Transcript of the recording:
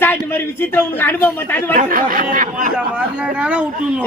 இந்த மாதிரி விஷயத்துல உனக்கு அனுபவம் பத்தாது. வரலனாலும் விட்டுடணும்.